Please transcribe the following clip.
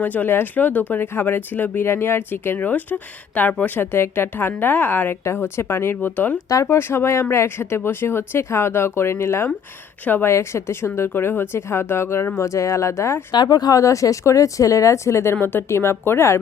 চলে আসলো। দুপুরের খাবারে ছিল বিরিয়ানি আর চিকেন রোস্ট, তারপর সাথে একটা ঠান্ডা আর একটা হচ্ছে পানির বোতল। তারপর সবাই আমরা একসাথে বসে হচ্ছে খাওয়া দাওয়া করে নিলাম। সবাই একসাথে সুন্দর করে হচ্ছে খাওয়া দাওয়া করার মজাই আলাদা। তারপর খাওয়া দাওয়া শেষ করে ছেলেরা ছেলেদের মতো টিম আপ করে আর